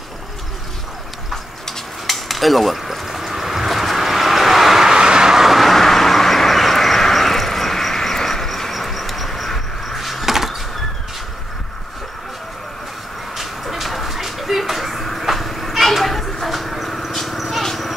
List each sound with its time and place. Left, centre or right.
2.0 s cutlery: centre
2.8 s vehicle: centre
4.9 s vehicle: right
5.3 s vehicle: centre
13.4 s vehicle: centre
14.7 s a sound: centre
15.2 s children playing: centre
16.4 s vehicle: centre
17.4 s vehicle: centre
17.6 s a sound: centre